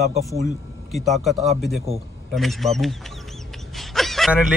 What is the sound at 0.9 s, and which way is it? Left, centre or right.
A man's voice, centre.